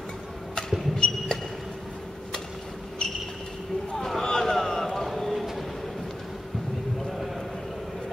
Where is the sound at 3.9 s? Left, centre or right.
Centre.